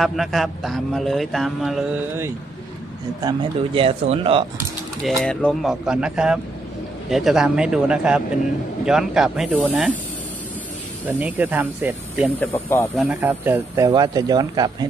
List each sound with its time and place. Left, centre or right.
0.0 s a man's voice: centre
3.3 s speech: right
5.0 s a man's voice: centre
11.1 s speech: centre
12.6 s speech: centre
13.0 s speech: centre